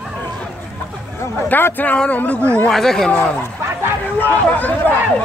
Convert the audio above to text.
Ka wotena hɔ na ɔmde gu wo ho asɛ kɛ no ano.